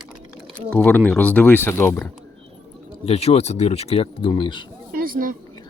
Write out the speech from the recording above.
Поверни, роздивися добре. Для чого ця дирочка, як ти думаєш? Не знаю.